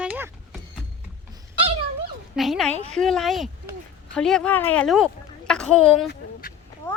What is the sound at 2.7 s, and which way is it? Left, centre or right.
Speech, right.